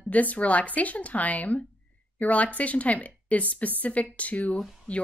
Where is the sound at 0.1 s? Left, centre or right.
Left.